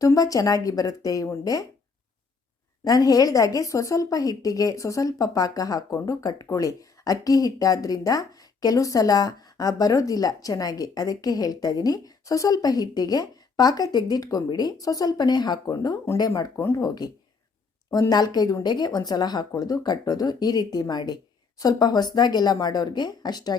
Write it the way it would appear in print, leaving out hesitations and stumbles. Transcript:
ತುಂಬ ಚೆನ್ನಾಗಿ ಬರುತ್ತೆ ಈ ಉಂಡೆ. ನಾನು ಹೇಳ್ದಾಗೆ ಸ್ವಲ್ಪ ಹಿಟ್ಟಿಗೆ ಸ್ವಲ್ಪ ಪಾಕ ಹಾಕ್ಕೊಂಡು ಕಟ್ಕೊಳ್ಳಿ. ಅಕ್ಕಿ ಹಿಟ್ಟಾದ್ರಿಂದ ಕೆಲವು ಸಲ ಬರೋದಿಲ್ಲ ಚೆನ್ನಾಗಿ, ಅದಕ್ಕೆ ಹೇಳ್ತಾ ಇದ್ದೀನಿ. ಸ್ವಲ್ಪ ಹಿಟ್ಟಿಗೆ ಪಾಕ ತೆಗೆದಿಟ್ಕೊಂಬಿಡಿ, ಸ್ವಲ್ಪನೇ ಹಾಕ್ಕೊಂಡು ಉಂಡೆ ಮಾಡ್ಕೊಂಡು ಹೋಗಿ. ಒಂದು ನಾಲ್ಕೈದು ಉಂಡೆಗೆ ಒಂದು ಸಲ ಹಾಕ್ಕೊಳ್ಳೋದು, ಕಟ್ಟೋದು, ಈ ರೀತಿ ಮಾಡಿ. ಸ್ವಲ್ಪ ಹೊಸದಾಗೆಲ್ಲ ಮಾಡೋರಿಗೆ ಅಷ್ಟಾಗಿ.